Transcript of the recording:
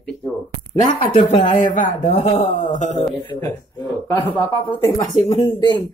Itu. Nah, pada baik, Pak. Tuh. Itu. Tuh. Kalau Bapak putih masih mending.